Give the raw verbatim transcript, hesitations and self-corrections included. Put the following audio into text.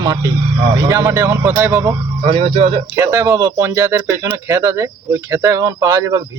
মাটি, ভিজা মাটি এখন কোথায় পাবো? খেতে পাবো, পঞ্চায়েতের পেছনে ক্ষেত আছে, ওই খেতে এখন পাওয়া যাবে।